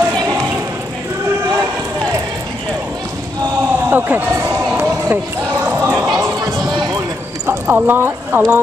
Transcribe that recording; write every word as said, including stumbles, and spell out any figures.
Okay. Okay. Alon, Alon.